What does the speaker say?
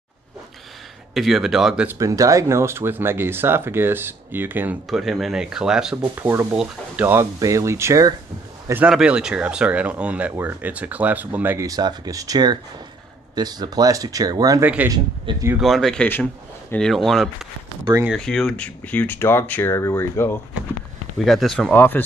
If you have a dog that's been diagnosed with megaesophagus, you can put him in a collapsible portable dog Bailey chair. It's not a Bailey chair, I'm sorry, I don't own that word. It's a collapsible megaesophagus chair. This is a plastic chair. We're on vacation. If you go on vacation and you don't want to bring your huge, huge dog chair everywhere you go, we got this from Office.